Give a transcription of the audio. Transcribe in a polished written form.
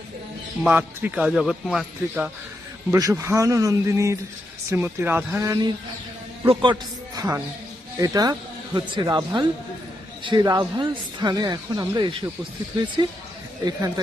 মাতৃকা, জগৎ মাতৃকা বৃষভানু নন্দিনীর শ্রীমতী রাধারানীর প্রকট স্থান এটা হচ্ছে রাভাল। সেই রাভাল স্থানে এখন আমরা এসে উপস্থিত হয়েছি। এখানটা।